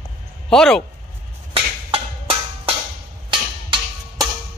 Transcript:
হরো।